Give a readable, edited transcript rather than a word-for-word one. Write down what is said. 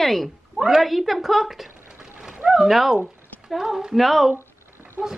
Annie, you got to eat them cooked. No. No. No. No. Well,